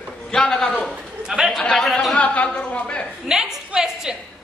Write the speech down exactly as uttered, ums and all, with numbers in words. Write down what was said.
क्या लगा दो? अबे चुप बैठे रह तुम। कॉल करो वहाँ पे। Next question.